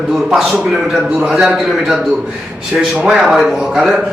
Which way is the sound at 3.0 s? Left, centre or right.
Centre.